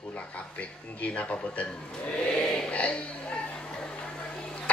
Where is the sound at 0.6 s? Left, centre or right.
Left.